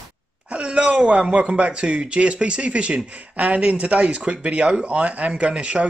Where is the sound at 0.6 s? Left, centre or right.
Right.